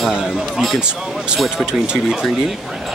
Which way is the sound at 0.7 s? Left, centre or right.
Centre.